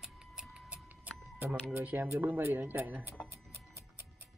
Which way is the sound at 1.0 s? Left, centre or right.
Right.